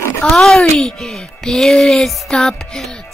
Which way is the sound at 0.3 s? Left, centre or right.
Centre.